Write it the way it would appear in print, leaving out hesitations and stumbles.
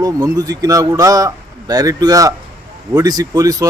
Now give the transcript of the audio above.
మందు చిక్కినా కూడా డైరెక్ట్గా ఓడిసి పోలీసు.